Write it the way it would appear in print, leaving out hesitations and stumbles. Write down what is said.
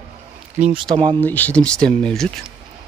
Linux tabanlı işletim sistemi mevcut.